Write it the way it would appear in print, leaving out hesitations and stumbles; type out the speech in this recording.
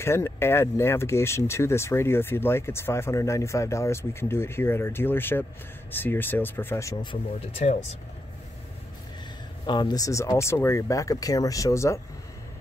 Can add navigation to this radio if you'd like. It's $595. We can do it here at our dealership. See your sales professional for more details. This is also where your backup camera shows up.